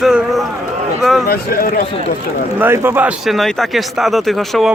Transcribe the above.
No i popatrzcie, no i takie stado tych oszołomów.